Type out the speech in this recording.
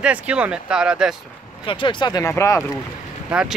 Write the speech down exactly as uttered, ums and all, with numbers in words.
Deset kilometara desno. Kad čovjek sade na brad, druže. Znači,